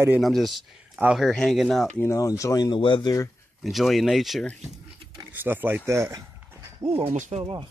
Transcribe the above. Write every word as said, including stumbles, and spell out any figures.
And I'm just out here hanging out, you know, enjoying the weather, enjoying nature, stuff like that. Ooh, almost fell off.